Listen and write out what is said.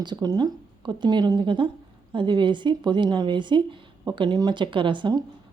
ఉంచుకున్న కొత్తిమీర ఉంది కదా, అది వేసి పుదీనా వేసి ఒక నిమ్మ చెక్క రసం.